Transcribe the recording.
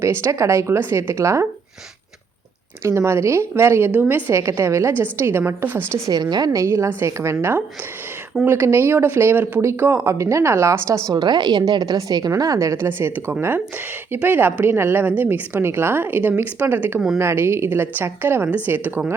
பேஸ்ட்டை கடாய்க்குள்ளே சேர்த்துக்கலாம். இந்த மாதிரி வேறு எதுவுமே சேர்க்க தேவையில்லை. ஜஸ்ட்டு இதை மட்டும் ஃபஸ்ட்டு சேருங்க, நெய்யெல்லாம் சேர்க்க வேண்டாம். உங்களுக்கு நெய்யோட ஃப்ளேவர் பிடிக்கும் அப்படின்னா நான் லாஸ்ட்டாக சொல்கிறேன் எந்த இடத்துல சேர்க்கணுன்னா அந்த இடத்துல சேர்த்துக்கோங்க. இப்போ இதை அப்படியே நல்லா வந்து மிக்ஸ் பண்ணிக்கலாம். இதை மிக்ஸ் பண்ணுறதுக்கு முன்னாடி இதில் சர்க்கரை வந்து சேர்த்துக்கோங்க.